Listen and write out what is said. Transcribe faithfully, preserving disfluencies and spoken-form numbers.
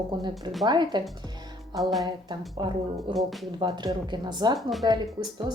Року не придбаєте, але там пару років, два-три роки назад модель якусь, то.